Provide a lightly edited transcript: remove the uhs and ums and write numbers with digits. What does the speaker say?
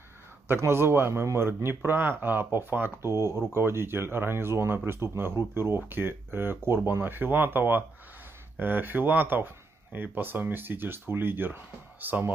Так называемый мэр Днепра, а по факту руководитель организованной преступной группировки Корбана Филатова, Филатов и по совместительству лидер.